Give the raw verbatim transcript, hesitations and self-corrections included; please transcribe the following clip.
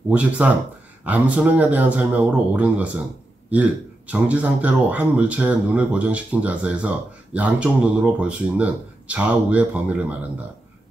오십삼. 암순응에 대한 설명으로 옳은 것은 일. 정지 상태로 한 물체에 눈을 고정시킨 자세에서 양쪽 눈으로 볼 수 있는 좌우의 범위를 말한다.